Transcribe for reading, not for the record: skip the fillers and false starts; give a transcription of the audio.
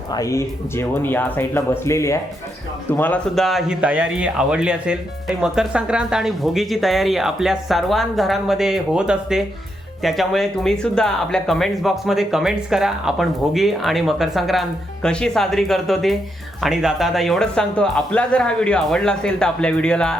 आई जेवण या साईडला बसलेली आहे. तुम्हाला सुद्धा ही तयारी आवडली असेल. मकर संक्रांत आणि भोगीची तयारी आपल्या सर्वां घरांमध्ये होत असते, त्याच्यामुळे तुम्ही सुद्धा आपल्या कमेंट्स बॉक्समध्ये कमेंट्स करा, आपण भोगी आणि मकर संक्रांत कशी साजरी करतो ते. आणि जाता आता एवढंच सांगतो, आपला जर हा व्हिडिओ आवडला असेल तर आपल्या व्हिडिओला